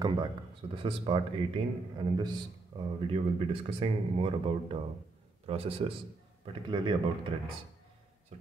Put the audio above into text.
Welcome back. So this is part 18, and in this video we'll be discussing more about processes, particularly about threads. So